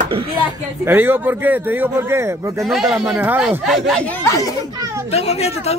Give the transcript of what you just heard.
Mira, es que te digo por qué, te digo por qué. Porque nunca la has manejado. Estamos viendo, estamos.